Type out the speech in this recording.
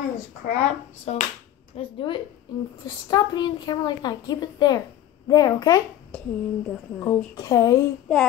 Is crap, so let's do it. And stop putting the camera like that. Keep it there. There, okay? Team deathmatch. Okay.